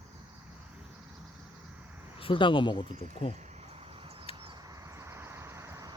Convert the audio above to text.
술 담가 먹어도 좋고.